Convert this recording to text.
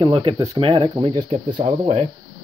Can look at the schematic. Let me just get this out of the way.